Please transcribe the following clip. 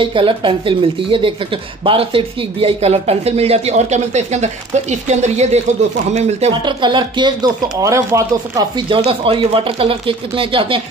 Colour pencil मिलती है। ये देख सकते हो 12 सेट्स की BI colour pencil मिल जाती है। और क्या मिलता है इसके अंदर, तो इसके अंदर ये देखो दोस्तों हमें मिलते हैं water colour cake दोस्तों। और वाह दोस्तों काफी जबरदस्त। और ये water colour cake कितने के आते हैं?